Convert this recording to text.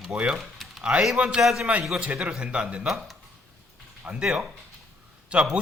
뭐예요? i번째 하지만 이거 제대로 된다, 안 된다? 안 돼요. 자,